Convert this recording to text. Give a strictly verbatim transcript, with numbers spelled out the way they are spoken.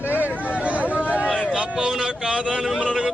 అది తప్పవునా కాదా అని మిమ్మల్ని అడుగుతున్నా.